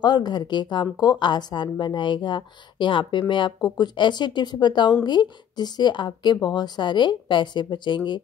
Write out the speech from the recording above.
और घर के काम को आसान बनाएगा। यहाँ पे मैं आपको कुछ ऐसे टिप्स बताऊंगी जिससे आपके बहुत सारे पैसे बचेंगे।